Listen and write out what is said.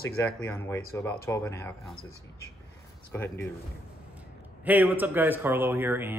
Exactly on weight, so about 12.5 ounces each. Let's go ahead and do the review. Hey, what's up guys? Carlo here, and